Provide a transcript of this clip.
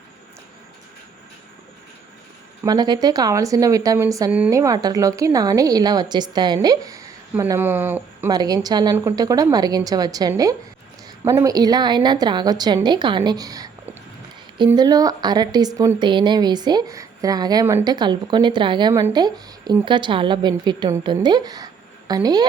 మనకైతే కావాల్సిన విటమిన్స్ అన్నీ వాటర్లోకి నాని ఇలా వచ్చేస్తాయండి. మనము మరిగించాలనుకుంటే కూడా మరిగించవచ్చండి. మనము ఇలా అయినా త్రాగొచ్చండి. కానీ ఇందులో అర టీ స్పూన్ తేనె వేసి త్రాగామంటే, కలుపుకొని త్రాగామంటే ఇంకా చాలా బెనిఫిట్ ఉంటుంది అని.